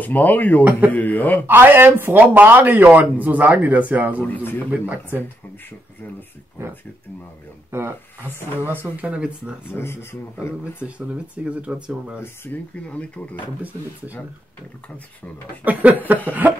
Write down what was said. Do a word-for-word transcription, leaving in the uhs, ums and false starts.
Marion hier, ja. I am from Marion. So sagen die das ja, so, so mit Produziert in Ma- Akzent. Fand ich schon sehr lustig. Produziert in Marion. Ja, hast, du warst so ein kleiner Witz, ne? Das ist so, Also witzig, so eine witzige Situation war das. Das ist irgendwie eine Anekdote. So ein bisschen witzig, Ja, ne? Du kannst es schon darstellen.